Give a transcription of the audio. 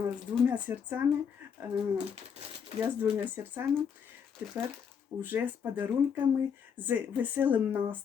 З двома серцями, я з двома серцями тепер уже з подарунками, з веселим настроєм.